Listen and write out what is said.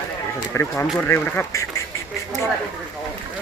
ไปด้วยความรวดเร็วนะครับ